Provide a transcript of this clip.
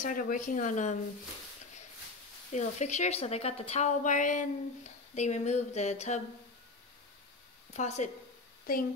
Started working on the little fixture, so they got the towel bar in, they removed the tub faucet thing.